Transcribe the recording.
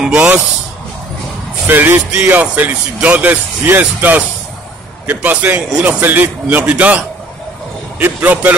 Vos. Feliz día, felicidades, fiestas. Que pasen una feliz Navidad y próspero.